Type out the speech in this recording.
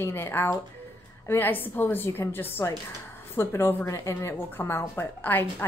It out. I mean, I suppose you can just like flip it over and it will come out, but I